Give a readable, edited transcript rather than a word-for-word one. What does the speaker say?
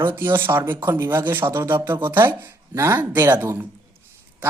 ভারতীয় সর্বেক্ষণ বিভাগের সদর দপ্তর কোথায়? না দেরাদুন।